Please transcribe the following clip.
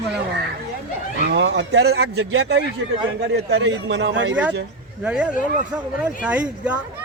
અત્યારે આ જગ્યા કઈ છે કે જ્યાં આગળ અત્યારે ઈદ મનાવવામાં આવી રહી છે? નડિયાદ રોડ લક્ષા કુમરા શાહી ઈદગાહ.